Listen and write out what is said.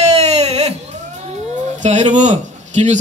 자, 여러분, 김유성.